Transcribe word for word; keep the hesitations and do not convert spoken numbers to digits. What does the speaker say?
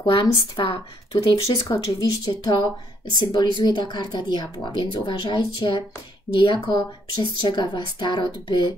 kłamstwa. Tutaj wszystko oczywiście to symbolizuje ta karta diabła, więc uważajcie, niejako przestrzega Was tarot, by